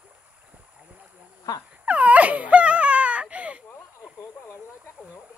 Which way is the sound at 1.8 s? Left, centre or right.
Right.